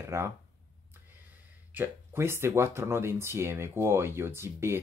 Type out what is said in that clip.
Cioè, queste quattro note insieme, cuoio, zibetto,